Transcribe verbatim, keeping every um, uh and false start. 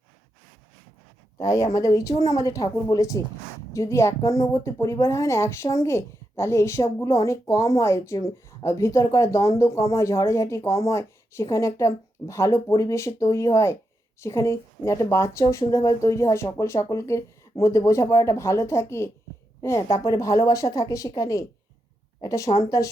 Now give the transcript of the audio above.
তাই আমাদের ওই জন্য আমাদের ঠাকুর বলেছে, যদি একান্নবর্তী পরিবার হয় না একসঙ্গে, তাহলে এইসবগুলো অনেক কম হয়, ভিতর করা দ্বন্দ্ব কম হয়, ঝগড়াঝাটি কম হয়, সেখানে একটা ভালো পরিবেশের তৈরি হয়, সেখানে একটা বাচ্চাও সুন্দরভাবে তৈরি হয়, সকল সকলকে মধ্যে বোঝাপড়াটা ভালো থাকে, হ্যাঁ, তারপরে ভালোবাসা থাকে সেখানে, একটা সন্তান।